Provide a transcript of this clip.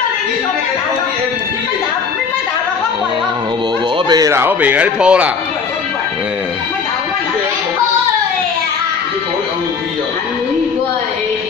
哦，无，我袂啦，我袂共你铺啦。嗯。